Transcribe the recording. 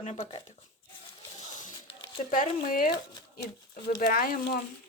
Пакетик. Тепер ми вибираємо.